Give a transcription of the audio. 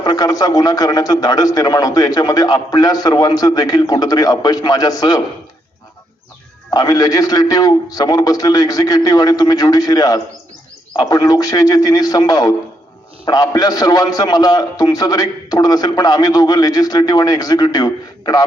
प्रकारचा गुन्हा करण्याचं धाडस निर्माण होतं. याच्यामध्ये आपल्या सर्वांचं देखील कुठेतरी अपयश, माझ्यासह आम्ही लेजिस्लेटिव्ह, समोर बसलेलं एक्झिक्युटिव्ह आणि तुम्ही ज्युडिशरी आहात. आपण लोकशाहीचे तिन्ही स्तंभ आहोत. पण आपल्या सर्वांचं, मला तुमचं जरी थोडं नसेल, पण आम्ही दोघं लेजिस्लेटिव्ह आणि एक्झिक्युटिव्ह, कारण.